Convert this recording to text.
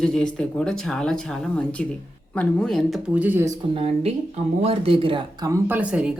చేస్తే కూడా చాలా చాలా మంచిది. మనము ఎంత పూజ చేసుకున్నా అండి, అమ్మవారి దగ్గర కంపల్సరీగా.